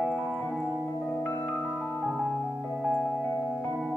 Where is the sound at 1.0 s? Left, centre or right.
Left.